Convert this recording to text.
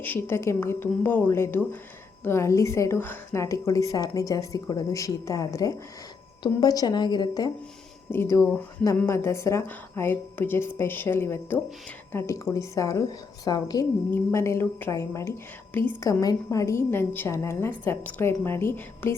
ಶೀತ ಕೆಮ್ಮಿಗೆ ತುಂಬ ಒಳ್ಳೆಯದು. ಹಳ್ಳಿ ಸೈಡು ನಾಟಿ ಕೋಳಿ ಸಾರನ್ನೇ ಜಾಸ್ತಿ ಕೊಡೋದು ಶೀತ ಆದರೆ. ತುಂಬ ಚೆನ್ನಾಗಿರುತ್ತೆ. ಇದು ನಮ್ಮ ದಸರಾ ಆಯುಧ ಪೂಜೆ ಸ್ಪೆಷಲ್ ಇವತ್ತು ನಾಟಿ ಕೋಳಿ ಸಾರು ಸಾವಿಗೆ. ನಿಮ್ಮ ಮನೇಲೂ ಟ್ರೈ ಮಾಡಿ. ಪ್ಲೀಸ್ ಕಮೆಂಟ್ ಮಾಡಿ, ನನ್ನ ಚಾನಲ್ನ ಸಬ್ಸ್ಕ್ರೈಬ್ ಮಾಡಿ ಪ್ಲೀಸ್.